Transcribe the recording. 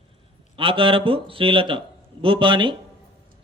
Akarapu Srilatha, భూపాని.